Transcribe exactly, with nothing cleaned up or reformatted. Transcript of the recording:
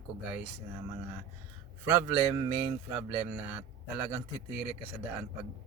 Ko guys na mga problem, main problem na talagang titiri ka sa daan pag.